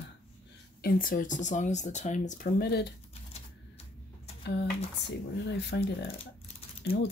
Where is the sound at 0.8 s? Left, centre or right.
Left.